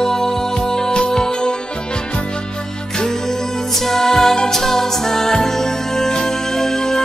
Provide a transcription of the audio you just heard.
큰 작은 천사는.